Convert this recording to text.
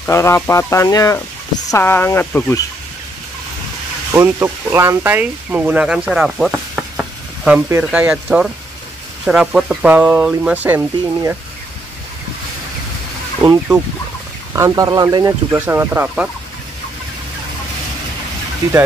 Kerapatannya sangat bagus. Untuk lantai menggunakan serabot, hampir kayak cor. Serabot tebal 5 cm ini ya. Untuk antar lantainya juga sangat rapat. Tidak